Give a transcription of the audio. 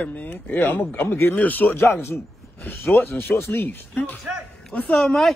Man. Yeah, I'm gonna get me a short jogging suit. Shorts and short sleeves. What's up, Mike?